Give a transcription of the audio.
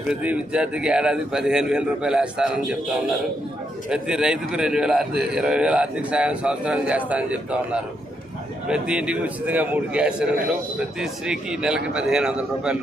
ప్రతి విద్యార్థికి ఏడాది 15,000 రూపాయలు వేస్తానని చెప్తా ఉన్నారు. ప్రతి రైతుకు 20,000 ఆర్థిక సాయం సంవత్సరానికి చేస్తానని చెప్తా ఉన్నారు. ప్రతి ఇంటికి ఉచితంగా 3 గ్యాస్ సిలిండర్లు, ప్రతి స్త్రీకి నెలకి 1,500 రూపాయలు.